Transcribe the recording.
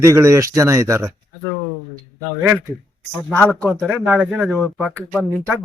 ಎಷ್ಟು ಜನ ಇದ್ದಾರೆ? ಅದು ನಾವು ಹೇಳ್ತೀವಿ, ಅವ್ರು 4 ಅಂತಾರೆ. ನಾಳೆ ದಿನ ಅದು ಪಕ್ಕಕ್ಕೆ ಬಂದು ನಿಂತಾಗ.